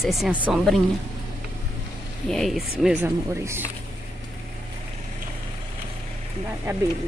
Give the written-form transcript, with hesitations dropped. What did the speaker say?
Assim, a sombrinha. E é isso, meus amores. Vai, a Bíblia.